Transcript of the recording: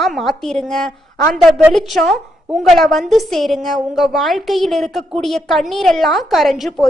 மாத்திருங்க. அந்த வெளிச்சம் உங்களை வந்து சேருங்க. உங்க வாழ்க்கையில் இருக்கக்கூடிய கண்ணீரெல்லாம் கரைஞ்சு போய்.